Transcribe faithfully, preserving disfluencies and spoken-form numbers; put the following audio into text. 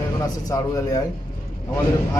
এখন আছে চারুয়ালিয়ায় আমাদের ভাই।